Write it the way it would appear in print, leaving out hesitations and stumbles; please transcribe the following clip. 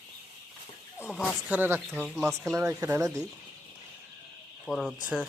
মাঝখানে রাখতে হবে, মাঝখানে রেখে ঢেলে দিই, পরে হচ্ছে।